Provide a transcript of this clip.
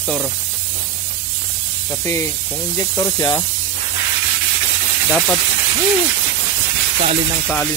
Kasi kung injector siya, dapat salin ng salin.